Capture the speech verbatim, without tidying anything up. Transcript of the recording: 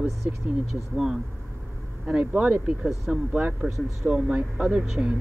Was sixteen inches long. And I bought it because some black person stole my other chain.